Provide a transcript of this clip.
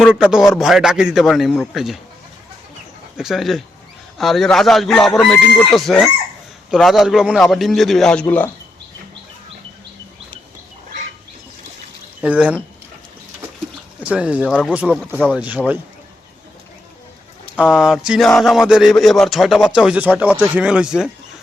মোরগটা তো ওর ভয়ে ডাকে দিতে পারেনি মোরগটা, এই যে দেখছেন, এই যে। আর এই যে রাজা হাঁসগুলো আবারও মিটিং করতেছে, তো রাজা হাঁসগুলো মনে হয় আবার ডিম দিয়ে দিবে হাঁসগুলা। এই যে দেখেন, দেখছেন, এই যে ওরা গোসল করতেছে আবার এই যে সবাই। আর চীনা হাঁস আমাদের এবার 6টা বাচ্চা হয়েছে, 6টা বাচ্চা ফিমেল হয়েছে।